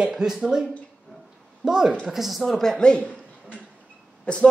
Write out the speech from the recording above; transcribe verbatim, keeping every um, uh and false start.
Personally? No, because it's not about me. It's not.